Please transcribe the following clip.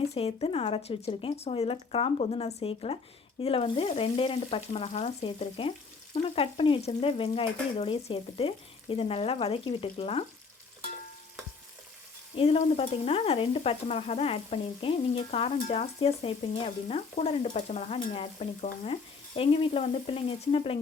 சேர்த்து நான் அரைச்சி வச்சுருக்கேன். ஸோ இதில் கிராம்பு வந்து நான் சேர்க்கல. இதில் வந்து ரெண்டே ரெண்டு பச்சை மிளகா தான் சேர்த்துருக்கேன். நம்ம கட் பண்ணி வச்சுருந்த வெங்காயத்தை இதோடய சேர்த்துட்டு இதை நல்லா வதக்கி விட்டுக்கலாம். இதில் வந்து பார்த்திங்கன்னா நான் 2 பச்சை மிளகா தான் ஆட் பண்ணியிருக்கேன். நீங்கள் காரம் ஜாஸ்தியாக சேர்ப்பீங்க அப்படின்னா கூட 2 பச்சை மிளகா நீங்கள் ஆட் பண்ணிக்கோங்க. எங்கள் வீட்டில் வந்து பிள்ளைங்க, சின்ன பிள்ளைங்க.